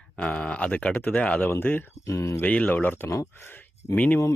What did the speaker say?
அதுக்கு அடுத்தது அதை வந்து வெயிலில் உலர்த்தணும். மினிமம்.